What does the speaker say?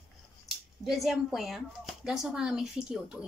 Dezyèm pwen an, gason pa renmen fi ki otorite.